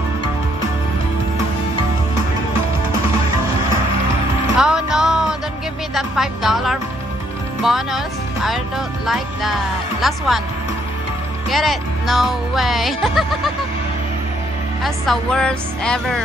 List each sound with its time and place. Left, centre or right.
4.6 s music: centre
7.6 s speech: centre
11.5 s speech: centre
14.8 s speech: centre